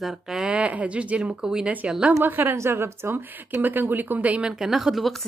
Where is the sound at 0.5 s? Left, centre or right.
Right.